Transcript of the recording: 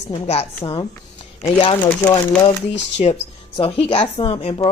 Them got some. And y'all know Jordan loved these chips. So he got some, and bro.